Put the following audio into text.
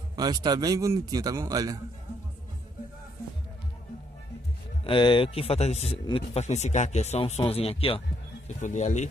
Mas tá bem bonitinho, tá bom? Olha. O que falta nesse carro aqui é só um sonzinho aqui, ó. Você poder ali.